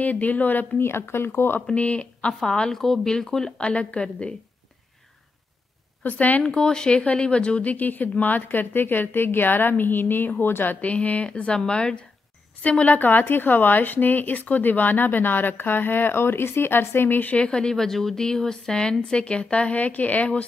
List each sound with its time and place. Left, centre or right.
0.0 s a woman's voice: left
0.7 s a woman's voice: left
1.8 s a woman's voice: left; by 3.5 s centre
3.5 s a woman's voice: left
6.0 s a woman's voice: left
6.4 s a woman's voice: centre; by 17.3 s left
17.3 s a woman's voice: left